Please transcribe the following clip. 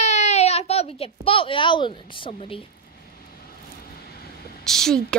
I thought we get voted out of somebody. Chica.